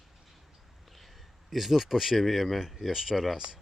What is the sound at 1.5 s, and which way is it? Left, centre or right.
Speech, centre.